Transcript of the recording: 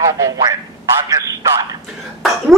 Win. I'm just stunned.